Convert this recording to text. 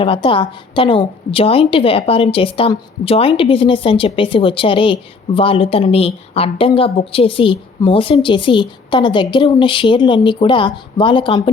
తర్వాత తను జాయింట్ వ్యాపారం చేస్తాం, జాయింట్ బిజినెస్ అని చెప్పేసి వచ్చారే, వాళ్ళు తనని అడ్డంగా బుక్ చేసి మోసం చేసి తన దగ్గర ఉన్న షేర్లన్నీ కూడా వాళ్ళ కంపెనీ.